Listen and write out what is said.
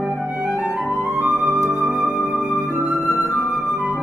(no speech)